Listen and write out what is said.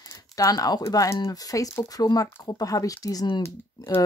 Dann auch über eine Facebook-Flohmarktgruppe habe ich diesen